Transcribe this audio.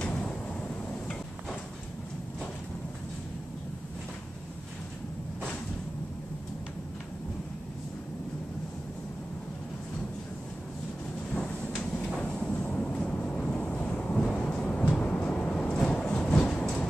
(no speech)